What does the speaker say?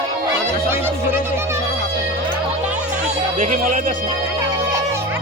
দেখি মলাই দাস।